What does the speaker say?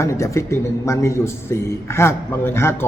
เนี่ยจะ fix ทีหนึ่งมันมีอยู่สี่ห้ามันเป็นห้าก